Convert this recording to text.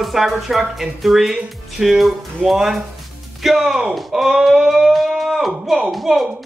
Cybertruck in 3, 2, 1, go! Oh, whoa, whoa,